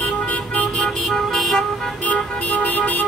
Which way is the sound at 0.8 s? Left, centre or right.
Centre.